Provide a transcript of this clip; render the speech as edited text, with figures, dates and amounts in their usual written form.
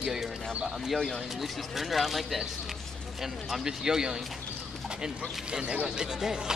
Yo-yo right now, but I'm yo-yoing. Lucy's turned around like this, and I'm just yo-yoing, and I go, it's dead.